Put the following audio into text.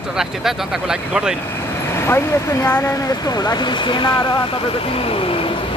राष्ट्रियता जनताको लागि गर्दैन। अहिले यस्तो न्यायालयमा यस्तो हुँदाखेरि सेना र तपाईँको चाहिँ।